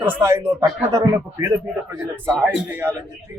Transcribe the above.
స్థాయిలో తక్కువ ధరలకు పేద పేద ప్రజలకు సహాయం చేయాలని చెప్పి.